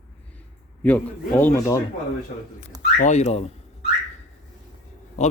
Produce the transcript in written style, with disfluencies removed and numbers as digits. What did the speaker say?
Yok, olmadı abi. Mı arabayı çalıştırırken? Hayır abi. Abi.